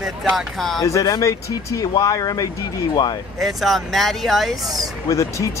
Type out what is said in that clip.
Smith.com. Is it M-A-T-T-Y or M-A-D-D-Y? It's Matty Ice. With a T-T.